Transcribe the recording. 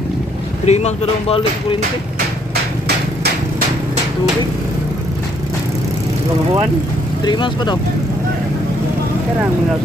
3 months pa daw ang balik sa kuryente. Tubig. Ilang buwan? 3 months pa daw. Karang mga.